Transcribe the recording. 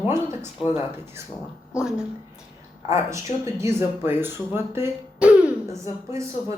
Можна так складати ті слова? Можна. А що тоді записувати? Записувати.